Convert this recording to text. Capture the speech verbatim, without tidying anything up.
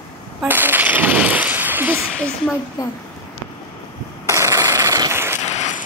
Perfect. This is my plan.